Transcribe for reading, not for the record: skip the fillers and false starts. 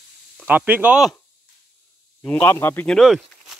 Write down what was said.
Kaping ko. Nyungkam kapingnya deh.